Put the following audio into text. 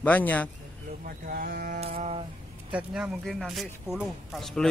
Banyak. Belum ada catnya mungkin nanti 10 kalau 10.